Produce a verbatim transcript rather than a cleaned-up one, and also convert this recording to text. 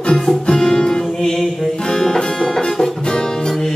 है।